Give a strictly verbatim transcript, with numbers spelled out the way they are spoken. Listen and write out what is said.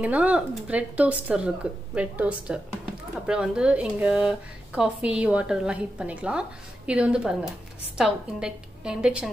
இங்கன்னா bread toaster இருக்குது, bread toaster. அப்புறம் வந்து இங்கே காஃபி வாட்டர்லாம் ஹீட் பண்ணிக்கலாம். இது வந்து பாருங்கள் ஸ்டவ், இண்டக் இண்டக்ஷன்.